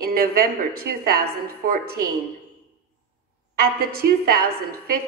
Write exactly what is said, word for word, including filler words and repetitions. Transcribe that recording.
In November two thousand fourteen. At the two thousand fifteen.